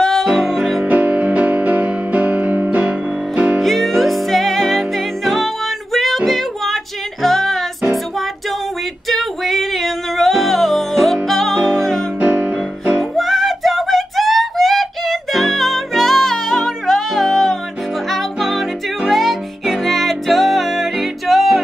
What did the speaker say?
Road. You said that no one will be watching us, so why don't we do it in the road? Why don't we do it in the road, road? Well, I wanna do it in that dirty, dirty.